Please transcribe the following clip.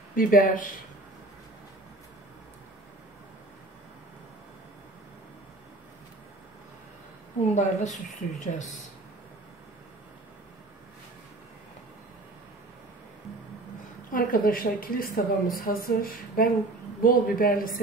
Biber. Bunlarla süsleyeceğiz. Arkadaşlar, kilis tavamız hazır. Ben bol biberli.